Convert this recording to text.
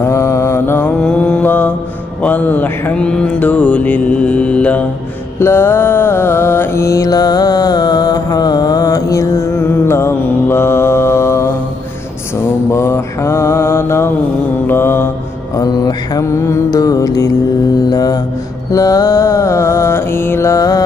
সুবহানাল্লাহ ওয়ালহামদুলিল্লাহ লা ইলাহা ইল্লাল্লাহ। সুবহানাল্লাহ আলহামদুলিল্লাহ লা ইলাহা।